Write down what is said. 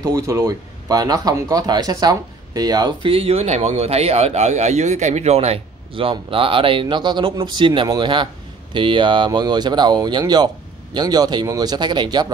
Thui thùi lùi và nó không có thể set sóng. Thì ở phía dưới này mọi người thấy ở dưới cái cây micro này, zoom đó, ở đây nó có cái nút nút xin này mọi người ha. Thì mọi người sẽ bắt đầu nhấn vô thì mọi người sẽ thấy cái đèn chớp.